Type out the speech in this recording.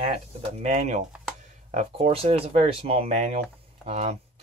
At the manual. Of course, it is a very small manual.